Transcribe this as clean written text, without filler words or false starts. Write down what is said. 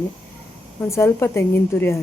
ಒಂದು ಸ್ವಲ್ಪ ತೆಂಗಿನ ತುರಿ.